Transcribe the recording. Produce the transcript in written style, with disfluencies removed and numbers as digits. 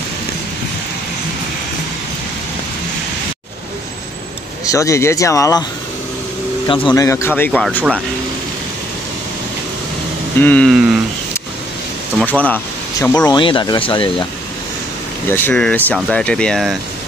小姐姐见完了，刚从那个咖啡馆出来。怎么说呢？挺不容易的，这个小姐姐，也是想在这边。